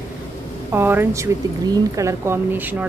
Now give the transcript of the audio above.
Orange with green colour கோம்பினேஷனோட.